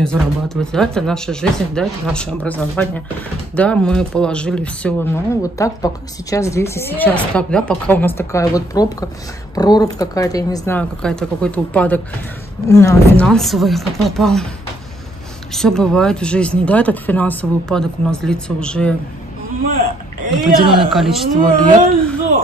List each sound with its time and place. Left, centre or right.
0.0 s speech: centre
15.5 s speech: centre
20.6 s a woman's voice: centre
20.9 s speech: centre